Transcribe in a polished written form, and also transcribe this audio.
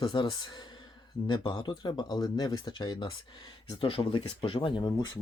Зараз небагато треба, але не вистачає нас. За те, що велике споживання, ми мусимо.